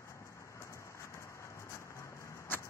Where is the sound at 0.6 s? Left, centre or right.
Left.